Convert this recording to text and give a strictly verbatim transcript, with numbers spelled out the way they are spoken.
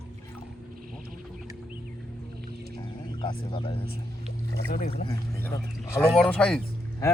কাছে বাঁধা গেছে। ভালো বড় সাইজ।